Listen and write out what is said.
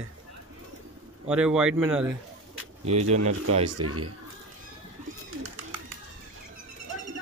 और ये वाइट में नर है। ये जो नर का आइस देखिए।